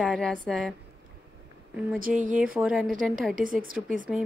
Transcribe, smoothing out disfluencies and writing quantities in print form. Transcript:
प्यारा सा है। मुझे ये 436 रुपीज़ में ही।